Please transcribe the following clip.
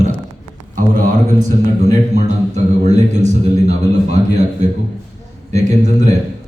ಅವರ ಆರ್ಗನ್ಸನ್ನು ಡೊನೇಟ್ ಮಾಡೋಂಥ ಒಳ್ಳೆ ಕೆಲಸದಲ್ಲಿ ನಾವೆಲ್ಲ ಭಾಗಿಯಾಗಬೇಕು. ಯಾಕೆಂತಂದರೆ